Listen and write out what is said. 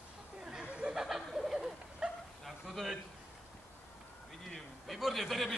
Tak co teď? Vidím. Výborně, tady by.